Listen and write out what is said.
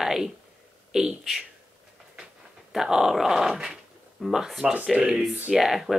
each that are our must-dos. Yeah, whether